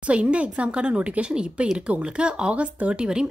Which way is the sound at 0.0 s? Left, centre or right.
Right.